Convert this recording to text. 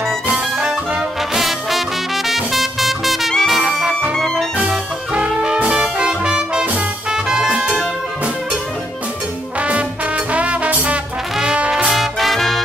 (no speech)